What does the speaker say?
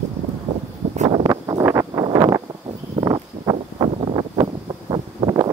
(no speech)